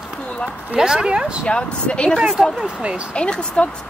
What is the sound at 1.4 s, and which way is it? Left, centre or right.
Speech, left.